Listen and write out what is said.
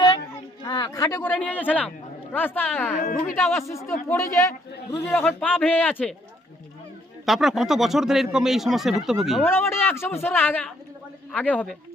হ্যাঁ, খাটে করে নিয়ে গেছিলাম রাস্তা, রুগীটা অসুস্থ পড়ে যে রুগীর এখন পা ভেঙে আছে। তারপর কত বছর ধরে এরকম এই সমস্যায় ভুক্তভোগী? মোটামুটি 100 বছর আগে আগে হবে।